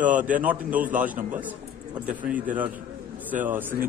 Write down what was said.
They are not in those large numbers, but definitely there are significant.